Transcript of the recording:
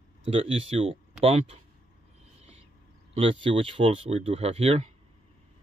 The ECU pump. Let's see which faults we do have here.